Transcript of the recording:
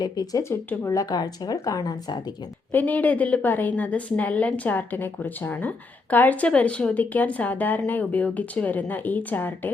ലഭിച്ച് ചുറ്റുമുള്ള കാഴ്ചകൾ കാണാൻ സാധിക്കുന്നു. പിന്നീട് ഇതിൽ പറയുന്നത് സ്നെല്ലൻ ചാർട്ടിനെ കുറിച്ചാണ്. കാഴ്ച പരിശോധിക്കാൻ സാധാരണ ഉപയോഗിച്ചു വരുന്ന ഈ ചാർട്ടിൽ